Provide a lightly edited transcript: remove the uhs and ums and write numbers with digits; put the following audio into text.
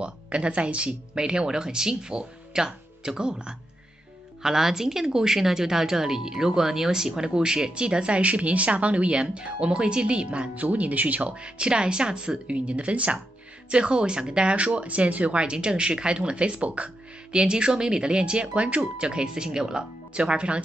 跟他在一起，每天我都很幸福，这就够了。好了，今天的故事呢就到这里。如果您有喜欢的故事，记得在视频下方留言，我们会尽力满足您的需求，期待下次与您的分享。最后想跟大家说，现在翠花已经正式开通了 Facebook，点击说明里的链接关注就可以私信给我了。翠花非常。